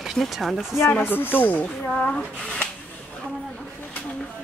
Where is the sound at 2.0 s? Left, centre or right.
Centre.